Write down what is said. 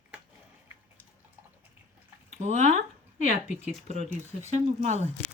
О, і апетит прорізався, ну молодець.